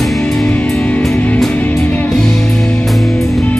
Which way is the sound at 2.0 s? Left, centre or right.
Centre.